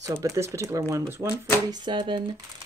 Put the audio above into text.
So, but this particular one was $147.